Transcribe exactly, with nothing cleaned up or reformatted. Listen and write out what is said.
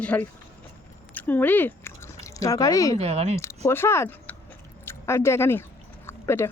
শাড়ি, মুড়ি, তরকারি, জায়গা নেই। প্রসাদ, আর জায়গা নেই পেটে।